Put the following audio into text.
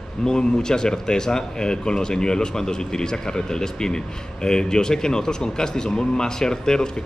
Mucha certeza con los señuelos cuando se utiliza carretel de spinning. Yo sé que nosotros con casting somos más certeros que